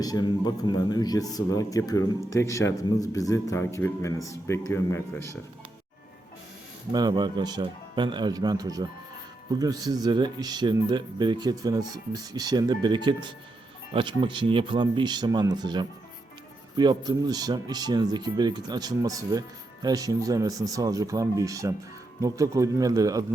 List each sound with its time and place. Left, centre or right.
0.0 s speech: centre
6.9 s speech: centre